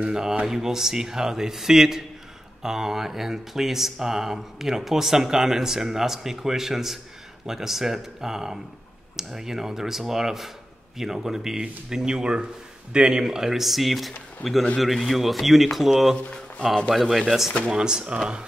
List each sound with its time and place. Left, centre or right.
0.0 s speech: centre
17.6 s speech: centre